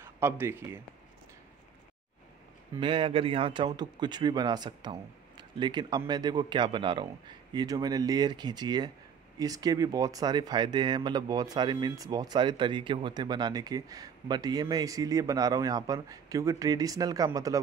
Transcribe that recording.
अब देखिए, मैं अगर यहाँ चाहूँ तो कुछ भी बना सकता हूँ, लेकिन अब मैं देखो क्या बना रहा हूँ। ये जो मैंने लेयर खींची है, इसके भी बहुत सारे फ़ायदे हैं, मतलब बहुत सारे मीन्स बहुत सारे तरीके होते हैं बनाने के, बट ये मैं इसीलिए बना रहा हूँ यहाँ पर क्योंकि ट्रेडिशनल का मतलब।